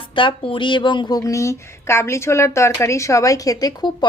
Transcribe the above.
Pasta, Puri এবং ঘুগনি, কাবলি ছোলার তরকারি সবাই খেতে খুব।